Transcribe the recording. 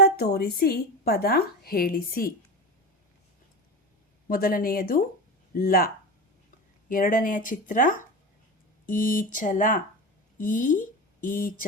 ತೋರಿಸಿ ಪದ ಹೇಳಿಸಿ. ಮೊದಲನೆಯದು ಲ. ಎರಡನೆಯ ಚಿತ್ರ ಈಚಲ, ಈ ಈಚ.